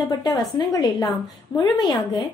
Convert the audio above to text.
வசனங்கள் எல்லாம் முழுமையாக.